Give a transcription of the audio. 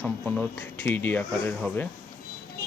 সম্পূর্ণ 3D আকারের হবে।